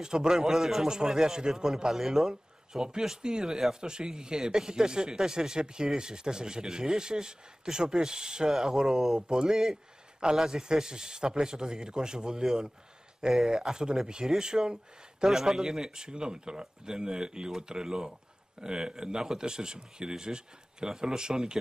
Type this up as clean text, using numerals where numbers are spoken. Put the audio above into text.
Στον πρώην πρόεδρο της Ομοσπονδίας Ιδιωτικών Υπαλλήλων. Ο οποίος αυτός είχε επιχείρηση. Έχει τέσσερις επιχειρήσεις, τις οποίες αγοροπολεί, αλλάζει θέσεις στα πλαίσια των διοικητικών συμβουλίων αυτών των επιχειρήσεων. Τέλος πάντων. Γίνει, συγγνώμη τώρα, δεν είναι λίγο τρελό να έχω τέσσερις επιχειρήσεις και να θέλω σώνει και